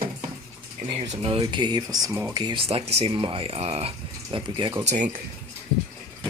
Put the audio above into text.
And here's another cave, a small cave. It's like the same in my leopard gecko tank.